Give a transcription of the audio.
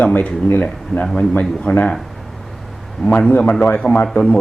ไม่ถึงนี่แหละนะมันมาอยู่ข้างหน้า มันเมื่อมันลอยเข้ามาจนหมด